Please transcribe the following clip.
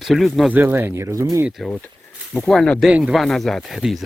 Абсолютно зелені, розумієте? От буквально день-два назад різав.